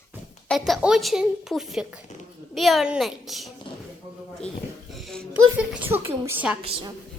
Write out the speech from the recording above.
Это очень пуфик. Bir örnek diyeyim. Pufik çok yumuşak.